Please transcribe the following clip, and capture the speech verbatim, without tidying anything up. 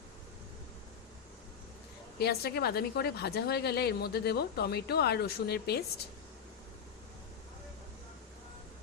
পেঁয়াজটাকে বাদামি করে ভাজা হয়ে গেলে এর মধ্যে দেব টমেটো আর রসুনের পেস্ট।